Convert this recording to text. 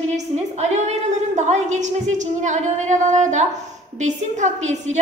Aloe veraların daha iyi gelişmesi için yine aloe veralara da besin takviyesi.